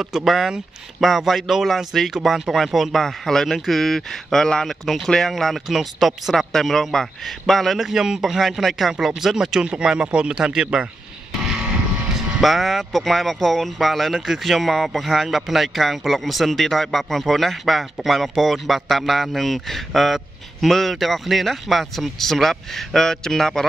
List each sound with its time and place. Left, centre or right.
0.0 s speech: centre
4.8 s speech: centre
6.6 s speech: centre
7.7 s speech: centre
12.1 s speech: centre